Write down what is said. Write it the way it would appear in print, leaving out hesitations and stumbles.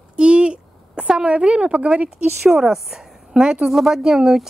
И самое время поговорить еще раз на эту злободневную